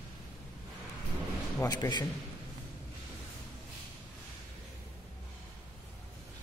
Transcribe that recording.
Wash basin.